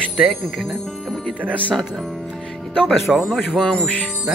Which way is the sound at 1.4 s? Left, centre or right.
Right.